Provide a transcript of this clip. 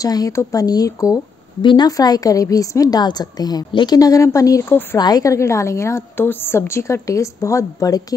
चाहें तो पनीर को बिना फ्राई करे भी इसमें डाल सकते हैं, लेकिन अगर हम पनीर को फ्राई करके डालेंगे ना तो सब्जी का टेस्ट बहुत बढ़ के।